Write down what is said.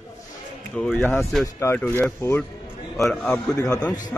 तो यहाँ से स्टार्ट हो गया है फोर्ट और आपको दिखाता हूँ।